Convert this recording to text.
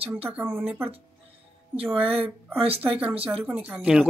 क्षमता कम होने पर जो है अस्थायी कर्मचारियों को निकालने।